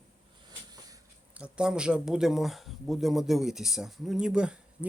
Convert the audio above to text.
А там вже будемо дивитися. Ну, ніби.